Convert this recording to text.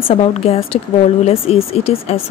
About gastric volvulus is it is